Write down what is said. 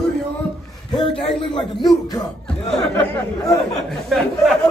Hoodie on, hair gang looking like a noodle cup.